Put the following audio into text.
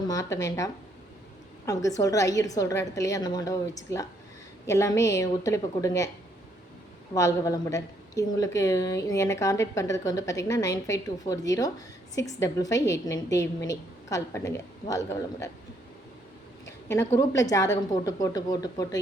மாற்ற வேண்டாம். அவங்க சொல்கிற ஐயர் சொல்கிற இடத்துலையே அந்த மண்டபம் வச்சுக்கலாம். எல்லாமே ஒத்துழைப்பு கொடுங்க. வாழ்க வளமுடன். உங்களுக்கு என்னை கான்டாக்ட் பண்ணுறதுக்கு வந்து பார்த்திங்கன்னா 9524065589 தேவிமணி கால் பண்ணுங்கள். வாழ்க வளமுடன். ஏன்னா குரூப்பில் ஜாதகம் போட்டு போட்டு போட்டு போட்டு.